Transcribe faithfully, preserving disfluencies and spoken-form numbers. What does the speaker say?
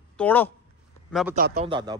तोड़ो, मैं बताता हूँ दादा।